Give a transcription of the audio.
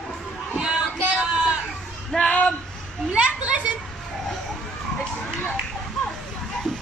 نعم. لا تغش.